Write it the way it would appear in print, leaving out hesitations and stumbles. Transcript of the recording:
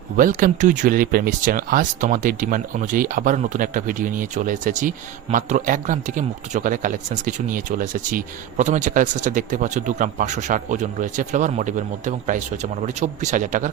Welcome to Jewellery Premise channel. আজ তোমাদের demand অনুযায়ী আবার নতুন একটা ভিডিও নিয়ে চলে এসেছি। মাত্র 1 গ্রাম থেকে মুক্ত চোকারের কালেকশনস কিছু নিয়ে চলে এসেছি। প্রথমে যে কালেকশনসটা দেখতে পাচ্ছ, 2 গ্রাম 560 ওজন রয়েছে, ফ্লাওয়ার মোটিভের মধ্যে এবং প্রাইস রয়েছে মোটামুটি 24,000 টাকার।